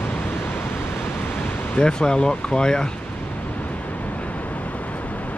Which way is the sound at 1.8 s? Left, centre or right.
Left.